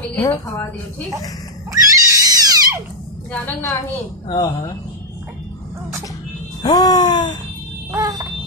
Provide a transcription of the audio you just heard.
मिले तो खवा दियो, ठीक? जानक नाही। हाँ, हाँ।